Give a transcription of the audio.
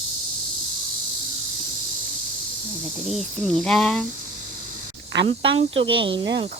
얘네들이 있습니다. 안방 쪽에 있는.